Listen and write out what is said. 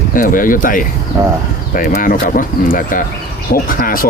เออ ไปเอาอยู่ใต้ ใต้มาเนาะครับเนาะ แล้วก็ 652